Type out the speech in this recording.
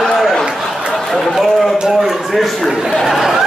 For tomorrow morning's issue.